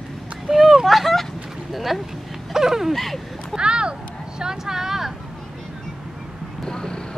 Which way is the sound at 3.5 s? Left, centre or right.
Right.